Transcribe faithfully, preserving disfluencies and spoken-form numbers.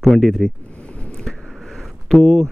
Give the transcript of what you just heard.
twenty three. तो।